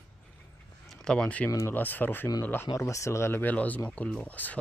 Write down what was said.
طبعا في منه الأصفر وفي منه الأحمر، بس الغالبية العظمى كله أصفر.